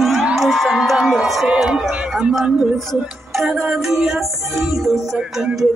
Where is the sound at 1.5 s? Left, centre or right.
Centre.